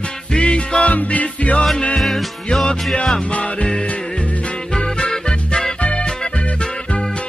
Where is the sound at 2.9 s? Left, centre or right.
Centre.